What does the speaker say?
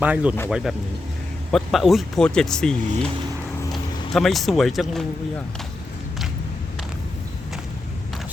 ป้ายหล่นเอาไว้แบบนี้ วัดป่าอุ้ยโพเจ็ดสี ทำไมสวยจังเลยอ่ะ